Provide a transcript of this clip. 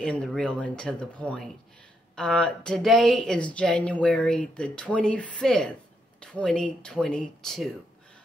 In the real and to the point. Today is January the 25th, 2022.